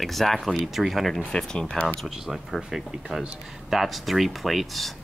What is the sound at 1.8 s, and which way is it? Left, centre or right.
Speech, centre.